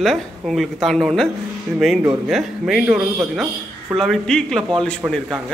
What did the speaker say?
உங்களுக்கு தாண்டோன்னு இது main டோருங்க. Main door வந்து பார்த்திங்கன்னா ஃபுல்லாகவே டீக்கில் பாலிஷ் பண்ணியிருக்காங்க.